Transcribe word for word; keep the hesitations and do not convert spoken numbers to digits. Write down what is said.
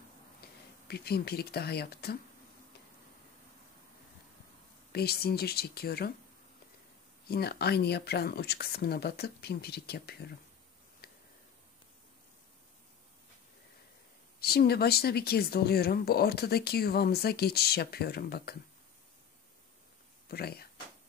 Bir pimpirik daha yaptım. beş zincir çekiyorum. Yine aynı yaprağın uç kısmına batıp pimpirik yapıyorum. Şimdi başına bir kez doluyorum. Bu ortadaki yuvamıza geçiş yapıyorum bakın. Buraya.